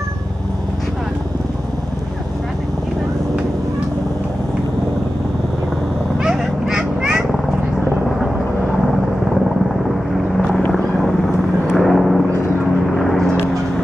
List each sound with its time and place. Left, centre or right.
6.2 s fowl: centre
9.8 s vehicle: centre